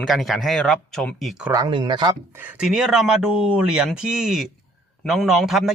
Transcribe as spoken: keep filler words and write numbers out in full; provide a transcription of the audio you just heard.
การแข่งขันให้รับชมอีกครั้งหนึ่งนะครับ ทีนี้เรามาดูเหรียญที่ น้องๆทัพนัก